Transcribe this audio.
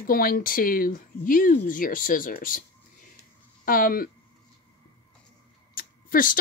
Going to use your scissors. For